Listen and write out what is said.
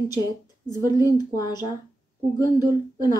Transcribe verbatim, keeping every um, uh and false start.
Încet, zvârlind coaja, cu gândul în